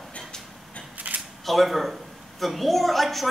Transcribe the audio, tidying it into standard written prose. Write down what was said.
However, the more I try